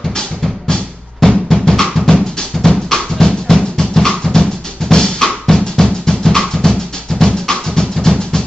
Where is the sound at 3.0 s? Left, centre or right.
Centre.